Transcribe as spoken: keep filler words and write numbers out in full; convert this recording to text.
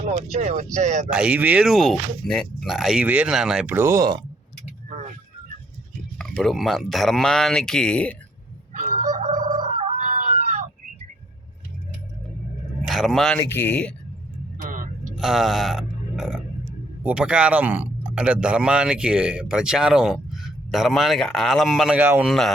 వచ్చాయి వచ్చాయి. అవి వేరు, అవి వేరు నాన్న. ఇప్పుడు ఇప్పుడు మా ధర్మానికి ధర్మానికి ఉపకారం అంటే ధర్మానికి ప్రచారం, ధర్మానికి ఆలంబనగా ఉన్న.